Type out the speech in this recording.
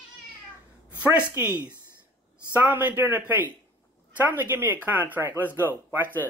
Friskies, Simon Dinner Pate. Time to give me a contract. Let's go. Watch this.